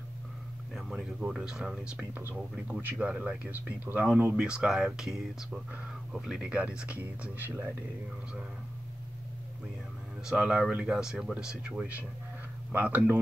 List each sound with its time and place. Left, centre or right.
0.7 s speech: centre
10.3 s speech: centre